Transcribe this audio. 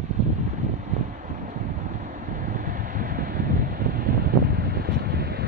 (no speech)